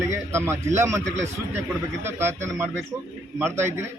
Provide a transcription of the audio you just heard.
ತಮ್ಮ ಜಿಲ್ಲಾ ಮಂತ್ರಿಗಳಿಗೆ ಸೂಚನೆ ಕೊಡಬೇಕಂತ ಪ್ರಾರ್ಥನೆ ಮಾಡ್ತಾ ಇದ್ದೀನಿ.